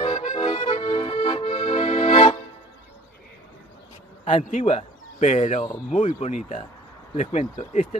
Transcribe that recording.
Antigua, pero muy bonita. Les cuento, esta